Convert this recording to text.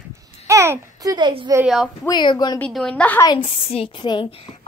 And today's video, we are going to be doing the hide and seek thing.